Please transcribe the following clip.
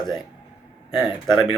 যায়। হ্যাঁ, তারা।